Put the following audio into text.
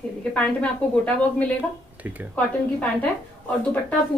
ये देखिए पैंट में आपको गोटा वर्क मिलेगा, ठीक है, कॉटन की पैंट है और दुपट्टा।